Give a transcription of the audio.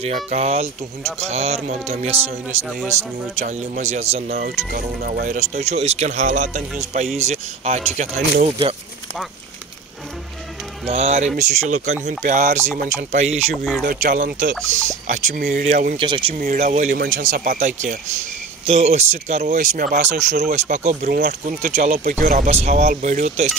کال، تُہُنٛد چھُ خار مقدم یتھ سٲنِس نٔیِس نِوٕز چینلہِ منٛز، یتھ زن ناو چھُ کرونا وایرس۔ تۄہہِ چھو أزکٮ۪ن حالاتن ہٕنٛز پَیی زِ آز چھِ کیٛاہ تام نٔو نار أمِس، یہِ چھُ لُکن ہُنٛد پیار زِ یِمن چھَنہٕ پَیی یہِ چھُ ویٖڈیو چلان تہٕ اَسہِ چھُ میٖڈیا وٕنکیٚس، أسۍ چھِ میٖڈیا وٲلۍ، یِمن چھَنہٕ سۄ پتہ کینٛہہ۔ تہٕ أتھۍ سۭتۍ کرو أسۍ، مےٚ باسان، شروٗع۔ أسۍ پکو برونٛٹھ کُن تہٕ چلو پٔکِو رۄبس حوالہٕ، بٔڑِو تہٕ۔